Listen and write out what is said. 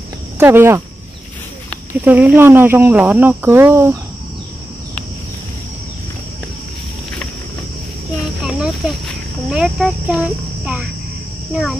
Sao bây giờ? Thì tôi lo nó rong ló nó cứ. Cái nó chơi, mẹ tôi cho ta nó.